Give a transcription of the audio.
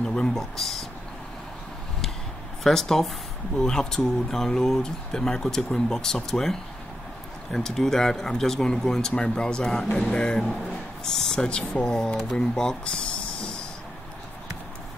The Winbox. First off, we'll have to download the MikroTik Winbox software. And to do that, I'm just going to go into my browser and then search for Winbox.